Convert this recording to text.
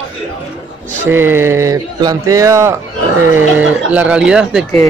Se plantea la realidad de que